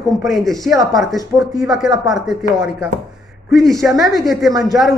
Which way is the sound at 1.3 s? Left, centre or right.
Centre.